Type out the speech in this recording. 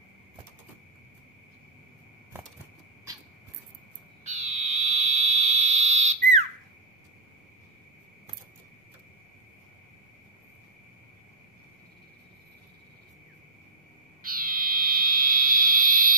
(no speech)